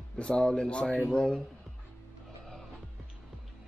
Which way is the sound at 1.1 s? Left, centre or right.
Centre.